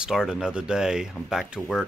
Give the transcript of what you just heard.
Start another day. I'm back to work.